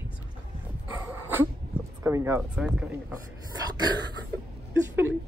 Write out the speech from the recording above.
Something's coming out. Something's coming out. Fuck. It's really.